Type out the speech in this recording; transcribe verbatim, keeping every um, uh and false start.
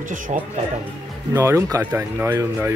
হচ্ছে সব কাতান, নরম কাতান, নরম নরম।